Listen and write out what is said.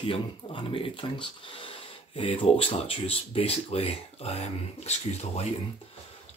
Young animated things. The little statues basically, excuse the lighting,